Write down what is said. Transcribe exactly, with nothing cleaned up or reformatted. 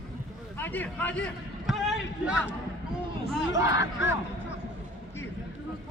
Ходи, ходи!